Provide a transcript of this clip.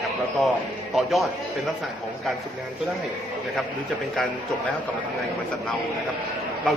ครับแล้วก็ต่อยอดเป็นลักษณะของการฝึกงานก็ได้นะครับหรือจะเป็นการจบแล้วกลับมาทำงานกับบริษัทเรานะครับเรา